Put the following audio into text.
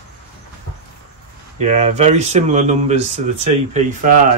Yeah, very similar numbers to the TP5.